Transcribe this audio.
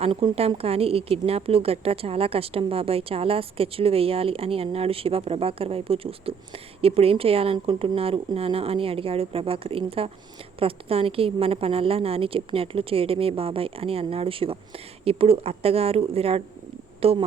అనుకుంటాం కానీ ఈ కిడ్నాప్ లు గట్రా చాలా కష్టం బాబాయ్. చాలా స్కెచ్ లు వెయ్యాలి అని అన్నాడు శివ ప్రభాకర్ వైపు చూస్తూ. ఇప్పుడేం చేయాలనుకుంటున్నారు నాన్నా అని అడిగాడు ప్రభాకర్. ఇంకా ప్రస్తుతానికి మన పనల్లా నాని చెప్పినట్లు చేయడమే బాబాయ్ అని అన్నాడు శివ. ఇప్పుడు అత్తగారు విరాట్ తో.